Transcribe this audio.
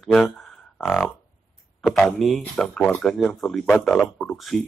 Petani dan keluarganya yang terlibat dalam produksi.